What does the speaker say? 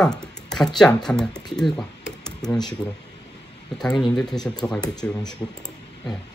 같지 않다면 P1과 이런 식으로 당연히 indentation 들어가겠죠. 이런 식으로. 예.